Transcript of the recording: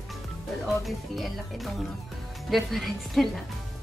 Well, obviously, ang laki ng difference nila.